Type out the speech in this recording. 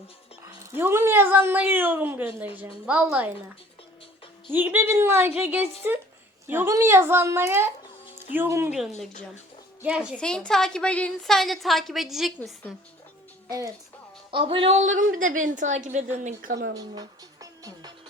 Yorum yazanlara yorum göndereceğim. Vallahi ne. 20 bin like'a geçsin. Yorum yazanlara yorum göndereceğim. Gerçekten. Senin takip edeni sen de takip edecek misin? Evet. Abone olurum bir de beni takip edenin kanalına.